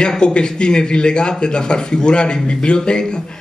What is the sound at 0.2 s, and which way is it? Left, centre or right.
A man's voice, left.